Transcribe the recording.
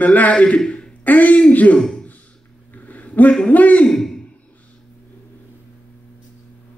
Malaika, angels with wings.